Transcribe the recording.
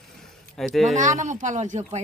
అయితే మా నాన్నమ్మ పొలం చెప్పు.